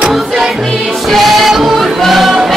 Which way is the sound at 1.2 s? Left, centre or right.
Centre.